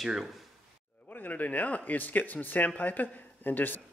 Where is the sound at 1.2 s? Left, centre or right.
Left.